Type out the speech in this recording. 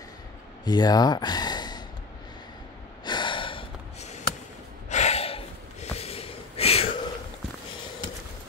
Yeah.